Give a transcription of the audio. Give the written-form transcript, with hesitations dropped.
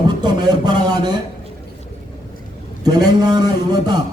ప్రభుత్వం ఏర్పడగానే తెలంగాణ యువత.